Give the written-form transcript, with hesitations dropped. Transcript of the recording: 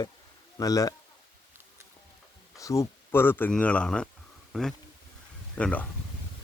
നല്ല സൂപ്പർ തെങ്ങുകളാണ്. ഇതുണ്ടോ?